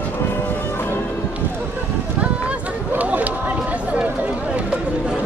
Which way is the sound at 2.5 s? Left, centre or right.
Right.